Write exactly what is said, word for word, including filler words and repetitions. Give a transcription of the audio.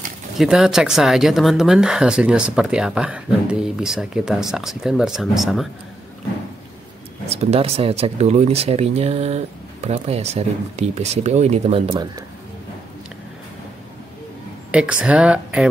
Kita cek saja teman-teman hasilnya seperti apa. Nanti bisa kita saksikan bersama-sama. Sebentar saya cek dulu ini serinya berapa ya, seri di P C B. Oh ini teman-teman, X H M.